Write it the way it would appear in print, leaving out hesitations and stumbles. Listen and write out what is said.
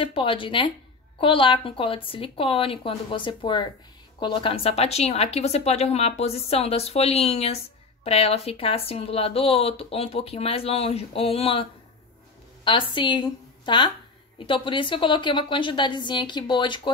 Você pode, né, colar com cola de silicone quando você colocar no sapatinho. Aqui você pode arrumar a posição das folhinhas pra ela ficar assim um do lado do outro, ou um pouquinho mais longe, ou uma assim, tá? Então, por isso que eu coloquei uma quantidadezinha aqui boa de